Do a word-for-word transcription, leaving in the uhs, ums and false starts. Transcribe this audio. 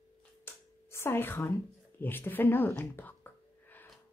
Sy gaan eers vir nul inpak.